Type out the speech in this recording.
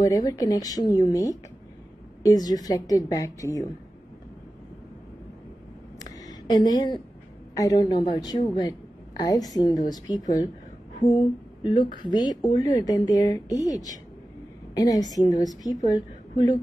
Whatever connection you make is reflected back to you. And then, I don't know about you, but I've seen those people who look way older than their age. And I've seen those people who look